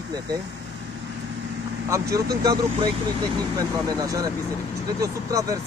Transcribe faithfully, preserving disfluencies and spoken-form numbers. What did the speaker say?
Biciclete. Am cerut în cadrul proiectului tehnic pentru amenajarea pistei de biciclete o subtraversare.